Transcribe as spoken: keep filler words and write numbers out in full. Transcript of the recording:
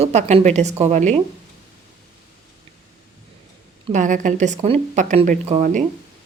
పక్కన పెట్టేసుకోవాలి. బాగా కలిపేసుకొని పక్కన పెట్టుకోవాలి.